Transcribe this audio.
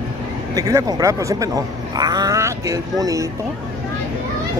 Te quería comprar, pero siempre no. Ah, qué bonito.